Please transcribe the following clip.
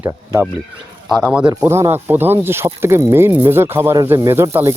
ডাবলি। আর আমাদের প্রধান প্রধান যে সবথেকে মেইন মেজর খাবারের যে মেজর তালিকা।